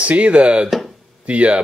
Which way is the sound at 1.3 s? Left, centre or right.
Right.